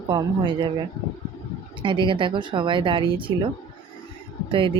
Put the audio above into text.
কম হয়ে যাবে। এদিকে দেখো সবাই দাঁড়িয়েছিল। তো এদিকে।